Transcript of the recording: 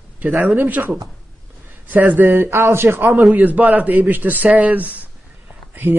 Says the Al Sheikh Amar Hu Yizbarach, the Eibishter says,